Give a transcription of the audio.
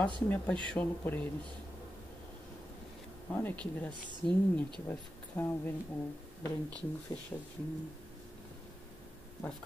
E me apaixono por eles. Olha que gracinha que vai ficar o branquinho fechadinho. Vai ficar.